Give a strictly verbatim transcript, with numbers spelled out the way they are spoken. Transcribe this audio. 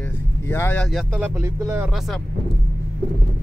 Ya, ya, ya está la película, raza.